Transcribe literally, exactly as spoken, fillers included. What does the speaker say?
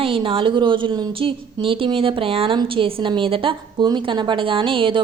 ఈ నాలుగు రోజుల నుంచి నీటిమీద ప్రయాణం చేసిన మీదట భూమి కనబడగానే ఏదో.